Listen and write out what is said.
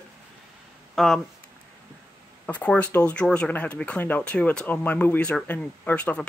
Of course, those drawers are going to have to be cleaned out too. It's all my movies are and our stuff. I